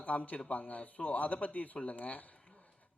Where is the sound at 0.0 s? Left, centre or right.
Left.